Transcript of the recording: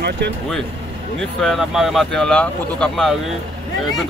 Wi, ni fè n ap mare maten an la, poto k ap mare, beton.